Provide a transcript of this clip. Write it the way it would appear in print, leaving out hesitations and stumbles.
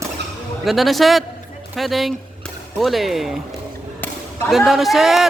Ganda ng set. Heading. Huli. Ganda ng set.